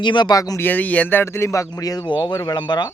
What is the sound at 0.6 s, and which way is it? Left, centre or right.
Speech, left.